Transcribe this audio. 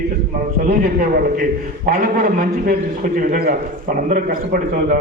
Teachers మనం చదువు చెప్పే వాళ్ళకి వాళ్ళకు కూడా మంచి పేరు తీసుకొచ్చే విధంగా మనందరం కష్టపడి చదువుదాం.